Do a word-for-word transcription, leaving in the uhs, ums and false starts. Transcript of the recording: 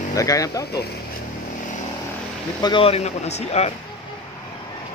Lagay ng plato. Nagpagawa rin ako ng C R.